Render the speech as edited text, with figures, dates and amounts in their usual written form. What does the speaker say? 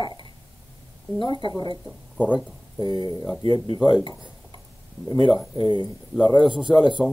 No está correcto. Correcto. Aquí, mira, las redes sociales son